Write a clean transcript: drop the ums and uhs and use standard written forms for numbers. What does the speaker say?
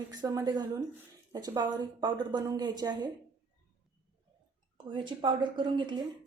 मिक्सरमध्ये घालून याची बारीक पावडर बनवून घ्यायची आहे. पोह्याची पावडर करून घेतली.